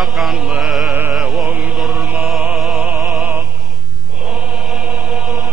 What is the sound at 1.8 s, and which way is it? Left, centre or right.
Mantra, centre.